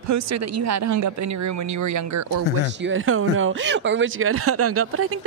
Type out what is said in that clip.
Poster that you had hung up in your room when you were younger, or wish you had, oh no, or wish you had had hung up. But I think